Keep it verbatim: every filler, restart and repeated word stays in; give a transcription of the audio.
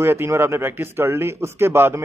दो या तीन बार आपने प्रैक्टिस कर ली, उसके बाद में।